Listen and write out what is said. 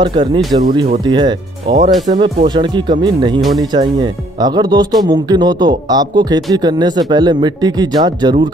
करनी जरूरी होती है और ऐसे में पोषण की कमी नहीं होनी चाहिए। अगर दोस्तों मुमकिन हो तो आपको खेती करने से पहले मिट्टी की जांच जरूर।